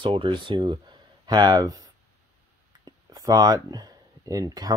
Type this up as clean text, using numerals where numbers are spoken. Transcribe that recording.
Soldiers who have fought in